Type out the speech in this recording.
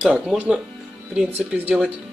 Так, можно, в принципе, сделать.